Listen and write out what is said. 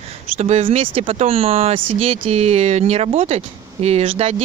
Чтобы вместе потом сидеть и не работать, и ждать.